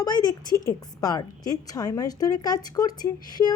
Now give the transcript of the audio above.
সবাই দেখছি এক্সপার্ট, যে 6 মাস ধরে কাজ করছে সেও।